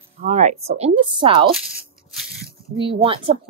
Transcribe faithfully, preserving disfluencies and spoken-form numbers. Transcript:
All right, so in the south, we want to